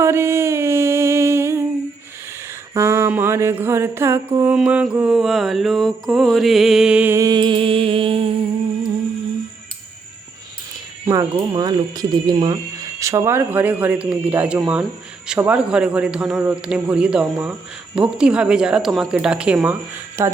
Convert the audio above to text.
ঘরে, আমার ঘর থাকো মাগো আলো করে। মা গো মা, লক্ষ্মী দেবী মা, সবার ঘরে ঘরে তুমি বিরাজমান, সবার ঘরে ঘরে ধনরত্নে ভরিয়ে দাও মা। ভক্তিভাবে যারা তোমাকে ডাকে মা, তাদের।